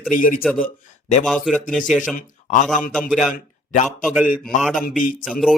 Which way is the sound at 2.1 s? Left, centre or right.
Left.